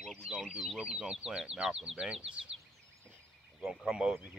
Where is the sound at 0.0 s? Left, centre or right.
Centre.